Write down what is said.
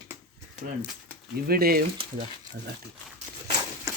Friends, ഇവിടെയും ഇതാ അതാട്ടി.